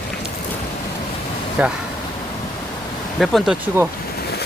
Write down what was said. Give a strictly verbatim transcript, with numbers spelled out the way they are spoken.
자, 몇 번 더 치고.